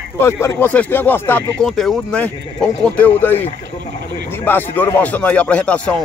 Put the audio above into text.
Eu espero que vocês tenham gostado do conteúdo, né? Foi um conteúdo aí de bastidor mostrando aí a apresentação.